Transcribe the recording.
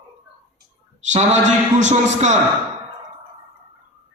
সামাজিক কুসংস্কার।